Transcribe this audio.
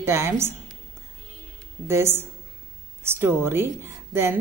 Times this story. Then.